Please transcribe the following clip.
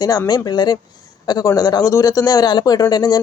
അമ്മയും പിള്ളേരെയും ഒക്കെ കൊണ്ടുവന്നിട്ട് അങ്ങ് ദൂരത്തുനിന്നേ അവർ അലപ്പ് കേട്ടുകൊണ്ട് തന്നെ ഞാൻ.